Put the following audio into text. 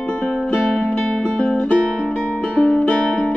(no speech)